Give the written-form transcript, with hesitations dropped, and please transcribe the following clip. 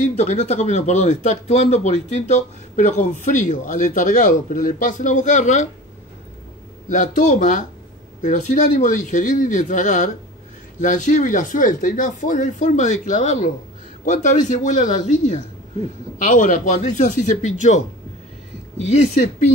Que no está comiendo, perdón, está actuando por instinto, pero con frío, aletargado, pero le pasa una mojarra, la toma, pero sin ánimo de ingerir ni de tragar, la lleva y la suelta, y no hay forma de clavarlo. ¿Cuántas veces vuelan las líneas? Ahora, cuando hizo así se pinchó, y ese pincho.